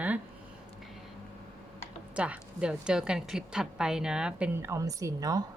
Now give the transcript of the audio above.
จ้ะเดี๋ยวเจอกันคลิปถัดไปนะ เป็นออมสินเนาะ